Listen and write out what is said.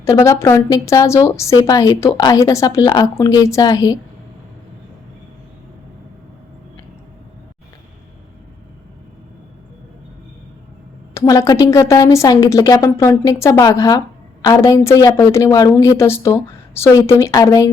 तर बघा, फ्रंट नेकचा जो शेप आहे तो आहे तसा आपल्याला आखून घ्यायचा आहे. तुम्हाला कटिंग करताना मी सांगितलं की आपण फ्रंट नेकचा भाग हा अर्धा इंच या पद्धतीने वाढवून घेत असतो. सो इथे मी अर्धा इंच.